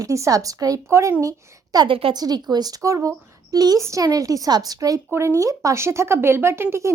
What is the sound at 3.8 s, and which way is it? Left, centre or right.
Speech, right.